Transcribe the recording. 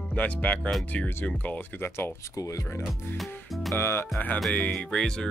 Nice background to your Zoom calls, because that's all school is right now. I have a Razer